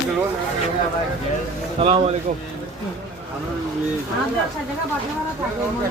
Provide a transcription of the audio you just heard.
সালাম আলাইকুম।